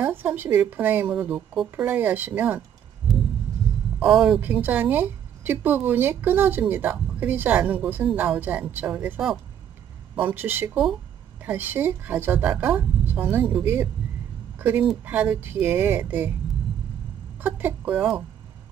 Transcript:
31프레임으로 놓고 플레이 하시면 굉장히 뒷부분이 끊어집니다. 그리지 않은 곳은 나오지 않죠. 그래서 멈추시고 다시 가져다가 저는 여기 그림 바로 뒤에 컷했고요.